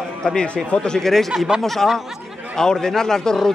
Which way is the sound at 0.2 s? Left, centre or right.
Centre.